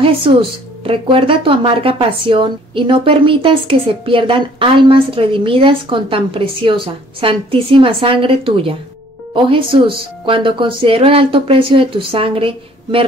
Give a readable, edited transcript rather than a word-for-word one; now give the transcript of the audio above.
Jesús, recuerda tu amarga pasión y no permitas que se pierdan almas redimidas con tan preciosa, santísima sangre tuya. Oh Jesús, cuando considero el alto precio de tu sangre, me